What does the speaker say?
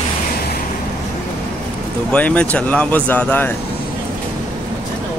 Dubai में चलना बहुत ज़्यादा है।